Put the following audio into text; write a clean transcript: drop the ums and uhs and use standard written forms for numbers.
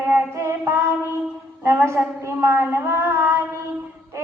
पाणी नवशक्ती मानवानी.